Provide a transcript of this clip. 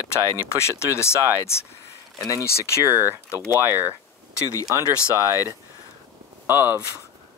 Tie and you push it through the sides, and then you secure the wire to the underside of